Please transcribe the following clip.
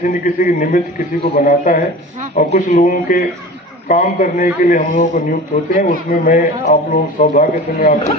न किसी के निमित्त किसी को बनाता है और कुछ लोगों के काम करने के लिए हम लोगों को नियुक्त होते हैं। उसमें मैं आप लोग सौभाग्य से मैं आपको।